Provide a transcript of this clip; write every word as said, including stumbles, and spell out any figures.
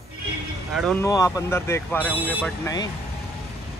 I don't know आप अंदर देख पा रहे होंगे, बट नहीं।